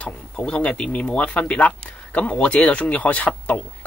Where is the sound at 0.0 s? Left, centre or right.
Left.